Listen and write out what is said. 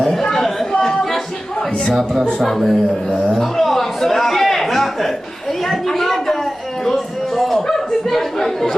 Zapraszamy Ewę. Ja nie mogę.